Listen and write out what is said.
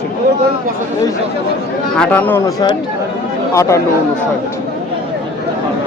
58 59। 58 59।